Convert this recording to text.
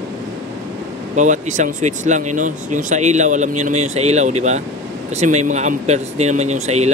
Bawat isang switch lang, you know? Yung sa ilaw, alam niyo naman yung sa ilaw, di ba? Kasi may mga amperes din naman yung sa ilaw.